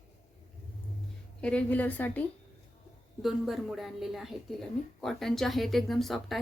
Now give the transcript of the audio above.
हे रेग्युलरसाठी दोन बरमुडे आणलेले आहेत तिला मी. कॉटनचे आहेत, एकदम सॉफ्ट.